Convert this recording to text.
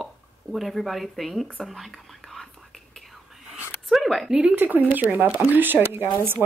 what everybody thinks. I'm like, oh my God, fucking kill me. So anyway, needing to clean this room up, I'm gonna show you guys what